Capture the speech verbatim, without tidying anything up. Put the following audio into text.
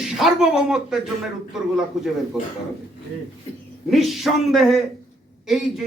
সার্বভৌমত্বের জন্য এর উত্তরগুলো খুঁজে বের করতে হবে। নিঃসন্দেহে এই যে।